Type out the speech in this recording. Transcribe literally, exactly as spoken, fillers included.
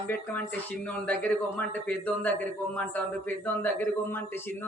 పెట్టమంటే చిన్నోని దగ్గరికి పొమ్మంటే పెద్దోని దగ్గరికి పొమ్మంటారు, పెద్దోని దగ్గరికి పొమ్మంటే చిన్నోని.